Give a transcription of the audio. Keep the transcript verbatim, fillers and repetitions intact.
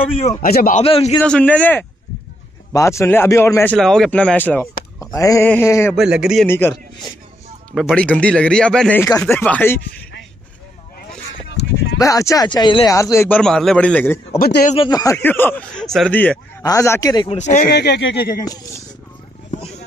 अच्छा बाबा उनकी तो सुनने दे, बात सुन ले। अभी और मैच लगाओगे, अपना मैच लगाओ। अरे अबे लग रही है, नहीं कर, अबे बड़ी गंदी लग रही है, अबे नहीं करते भाई। भाई अच्छा अच्छा ये ले यार, तू एक बार मार ले, बड़ी लग रही। अबे तेज मत मारियो, सर्दी है। हाँ जाकिर एक मिनट। एक एक एक एक एक।